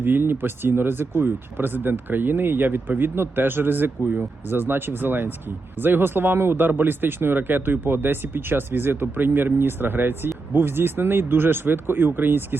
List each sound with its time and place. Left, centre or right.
0.0 s speech: right